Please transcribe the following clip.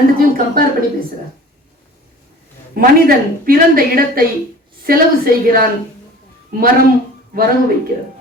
ரெண்டுத்தையும் கம்பேர் பண்ணி பேசுறார். மனிதன் பிறந்த இடத்தை செலவு செய்கிறான், மரம் வரவு வைக்கிறது.